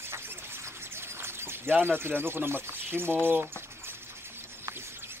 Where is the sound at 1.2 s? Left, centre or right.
Right.